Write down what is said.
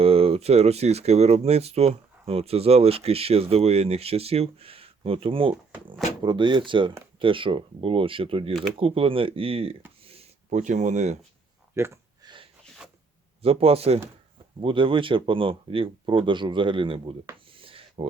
Це російське виробництво, це залишки ще з довоєнних часів. Тому продається те, що було ще тоді закуплене, і потім вони, як запаси буде вичерпано, їх продажу взагалі не буде. От.